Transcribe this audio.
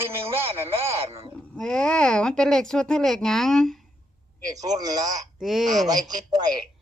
ที่หนึ่งแน่น่ะแน่ เออ มันเป็นเลขชุดหรือเลขหยัง เลขชุดนั่นละ เด้ ใบคิดไว้